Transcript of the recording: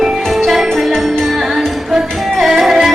ใช้พลังงานทดแทน